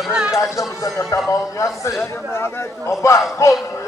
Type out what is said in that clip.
Meka kyerɛ mo sɛ Dr. Bawumia se ɔba gold.